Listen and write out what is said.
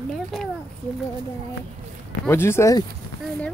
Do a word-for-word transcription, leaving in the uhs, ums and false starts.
Never love you, little guy. What'd you say? I never.